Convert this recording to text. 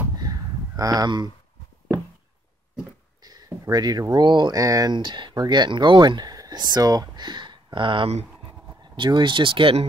Ready to roll, and we're getting going. So Julie's just getting